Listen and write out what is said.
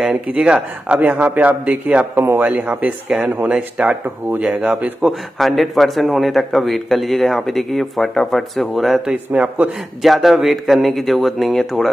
कीजिएगा। अब यहाँ पे आप देखिए आपका मोबाइल यहाँ पे स्कैन होना स्टार्ट हो जाएगा। आप इसको 100% होने तक का वेट कर लीजिएगा। यहाँ पे देखिए फटाफट से हो रहा है, तो इसमें आपको ज्यादा वेट करने की जरूरत नहीं है, थोड़ा।